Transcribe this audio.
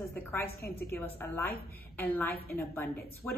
Says that Christ came to give us a life and life in abundance. What